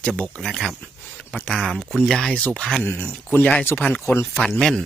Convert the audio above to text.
จบกนะครับ มาตามคุณยายสุพรรณคุณยายสุพรรณคนฝันแม่น